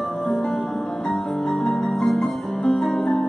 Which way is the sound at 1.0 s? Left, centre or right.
Centre.